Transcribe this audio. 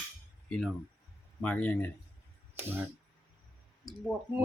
พี่น้อง หมากอิหยังเนี่ย หมาก บวบงู